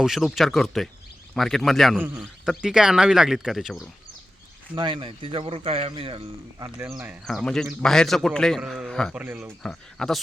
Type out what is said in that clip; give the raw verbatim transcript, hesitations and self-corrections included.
औषध उपचार करतोय मार्केटमधले आणून, तर ती काय आणावी लागलीत का त्याच्याबरोबर? नाही नाही, त्याच्याबरोबर काय आम्ही आणलेलं नाही. हां, म्हणजे बाहेरचं कुठले वापर- हां. वापरलेलं होतं. हां, आता.